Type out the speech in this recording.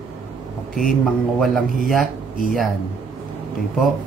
Okay, mga walang hiya, iyan. Okay po.